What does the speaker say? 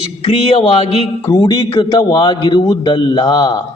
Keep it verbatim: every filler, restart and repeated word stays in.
ನಿಷ್ಕ್ರಿಯವಾಗಿ ಕ್ರೋಢೀಕೃತವಾಗಿರುವುದಲ್ಲ.